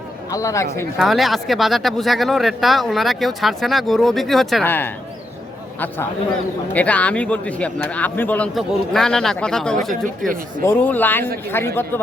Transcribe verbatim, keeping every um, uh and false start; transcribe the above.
আল্লাহ রাখছে। তাহলে আজকে বাজারটা বোঝা গেল, রেটটা ওনারা কেউ ছাড়ছে না, গরুও বিক্রি হচ্ছে না। হ্যাঁ, আচ্ছা, এটা আমি বলতেছি আপনার, আপনি বলেন তো গরু। না না না, কথা তো অবশ্যই যুক্তি আছে। গরু লাইন সারিবদ্ধ।